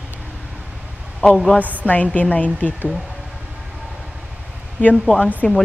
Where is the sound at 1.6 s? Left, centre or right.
Right.